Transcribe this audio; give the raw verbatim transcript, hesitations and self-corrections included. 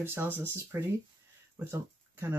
Cells. This is pretty with the kind of